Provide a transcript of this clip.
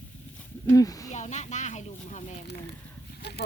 เกี่ยวนะหน้าให้ลุมหาแม่มึง